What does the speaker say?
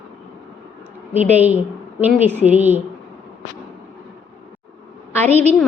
விடை மின்விசிறி. அறிவின்.